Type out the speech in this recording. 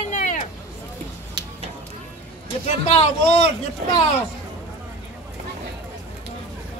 In there. Get that ball, boys. Get the ball.